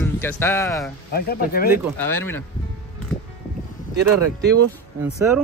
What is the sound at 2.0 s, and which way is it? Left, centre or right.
Speech, centre.